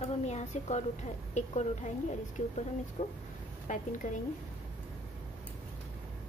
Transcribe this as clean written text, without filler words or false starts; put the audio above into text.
अब हम यहाँ से एक कॉर्ड उठाएंगे और इसके ऊपर हम इसको पाइपिंग करेंगे।